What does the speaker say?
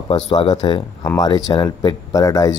आपका स्वागत है हमारे चैनल पेट पैराडाइज।